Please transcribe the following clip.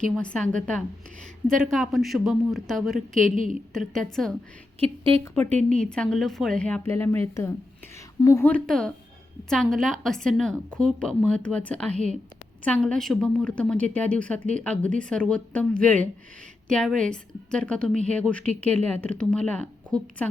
किंवा सांगता जर का आपण शुभमुहूर्तावर केली तर त्याचं कित्येक पटींनी चांगलं फळ हे आपल्याला मिळतं. मुहूर्त चांगला असणं खूप महत्त्वाचं आहे. चांगला शुभमुहूर्त म्हणजे त्या दिवसातली अगदी सर्वोत्तम वेळ. त्यावेळेस जर का तुम्ही ह्या गोष्टी केल्या तर तुम्हाला खूप चांगलं.